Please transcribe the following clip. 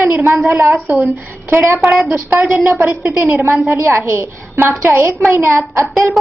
निर्माण झाला असून खेड्यापाड्यात दुष्काळजन्य परिस्थिती निर्माण झाली आहे. मागच्या एक महिन्यात अत्यल्प.